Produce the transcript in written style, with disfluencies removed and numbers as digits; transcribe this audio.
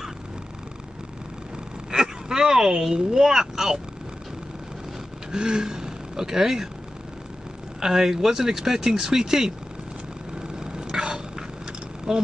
Oh, wow. Okay. I wasn't expecting sweet tea. Oh.